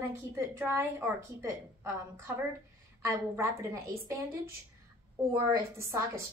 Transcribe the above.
I keep it dry or keep it covered, I will wrap it in an ace bandage, or if the sock is